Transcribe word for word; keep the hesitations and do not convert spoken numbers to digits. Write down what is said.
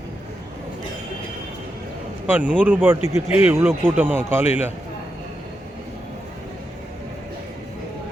அப்பா, நூறுரூபா டிக்கெட்லேயே இவ்வளோ கூட்டமாக காலையில்.